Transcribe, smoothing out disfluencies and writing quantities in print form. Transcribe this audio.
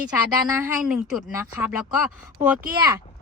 ที่ชาร์จด้านหน้าให้ 1 จุดนะครับ แล้วก็หัวเกียร์